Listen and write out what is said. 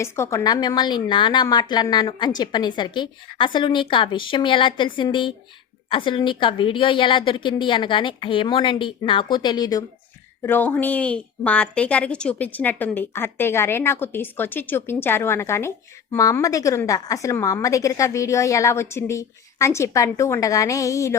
చేసుకోకుండా మిమ్మల్ని నానా మాటలన్నాను అని చెప్పనేసరికి, అసలు నీకు ఆ విషయం ఎలా తెలిసింది, అసలు నీకు ఆ వీడియో ఎలా దొరికింది అనగానే, ఏమోనండి నాకు తెలీదు, రోహిణి మా అత్తయ్య గారికి చూపించినట్టుంది, అత్తయ్య గారే నాకు తీసుకొచ్చి చూపించారు అనగానే, మా అమ్మ దగ్గర ఉందా, అసలు మా అమ్మ దగ్గరికి ఆ వీడియో ఎలా వచ్చింది అని చెప్పి అంటూ ఉండగానే ఈ